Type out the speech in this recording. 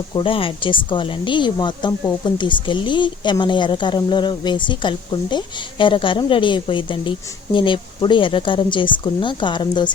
కూడా యాడ్ చేసుకోవాలండి. ఈ మొత్తం పోపుని తీసుకెళ్ళి మన ఎర్రకారంలో వేసి కలుపుకుంటే ఎర్రకారం రెడీ అయిపోయిద్దండి. నేను ఎప్పుడు ఎర్రకారం చేసుకున్న కారం దోశ.